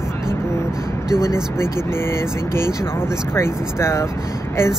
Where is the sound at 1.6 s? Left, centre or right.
Left.